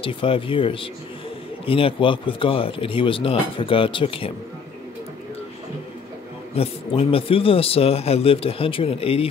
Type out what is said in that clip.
65 years. Enoch walked with God, and he was not, for God took him. When Methuselah had lived 180.